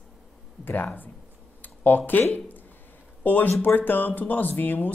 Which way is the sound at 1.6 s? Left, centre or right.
Left.